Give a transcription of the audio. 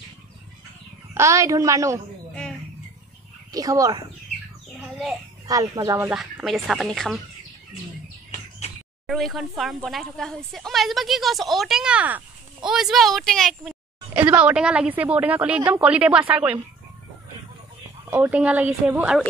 ঐ ধুন মানুহ, কি খবৰ? ভাল, মজা মজা। আমি এতিয়া চাহ পানী খাম। আৰু এইখন ফাৰ্ম বনাই থকা হৈছে। অ' মা, এজোপা কি গছ? ঔটেঙা। অ' এজোপা ঔটেঙা, এক মিনিট। এজোপা ঔটেঙা লাগিছে। এইবোৰ ঔটেঙা কলি, একদম কলিতে এইবোৰ আচাৰ কৰিম। ঔটেঙা লাগিছে এইবোৰ আৰু।